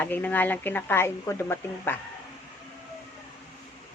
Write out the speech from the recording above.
Saging na nga lang kinakain ko, dumating pa.